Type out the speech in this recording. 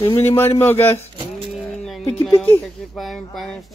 Mini, miny, mo, guys. Picky, picky.